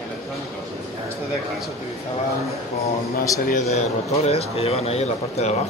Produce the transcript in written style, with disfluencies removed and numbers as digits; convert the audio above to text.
Electrónicos. Estos de aquí se utilizaban con una serie de rotores que llevan ahí en la parte de abajo.